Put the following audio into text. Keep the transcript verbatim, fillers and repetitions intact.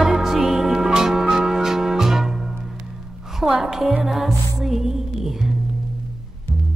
Why can't I see?